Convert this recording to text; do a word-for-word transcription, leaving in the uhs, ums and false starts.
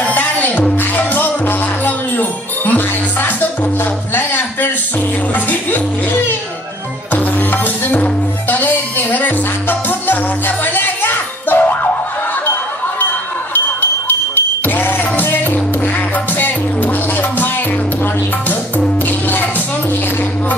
Darling, I love, love, love you. My सातो पुत्लो fly after see you. बुझ्दैन तँले देखेर सातो पुत्लो उठ्छ भने क्या? ए मेरी प्राण प्यारी, मलाई माया गरेको तिमीलाई सम्झिरहेको।